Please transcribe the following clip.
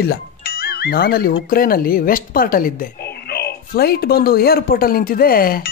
ಇಲ್ಲ, ನಾನಲ್ಲಿ ಉಕ್ರೇನಲ್ಲಿ West ಪಾರ್ಟಲ್ಲಿದ್ದೆ. Flight ಬಂದು ಏರ್ಪೋರ್ಟಲ್ಲಿ ನಿಂತಿದೆ.